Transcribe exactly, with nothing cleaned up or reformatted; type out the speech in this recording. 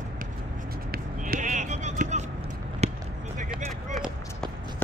Go, go, go, go, go. Jose, get back, good.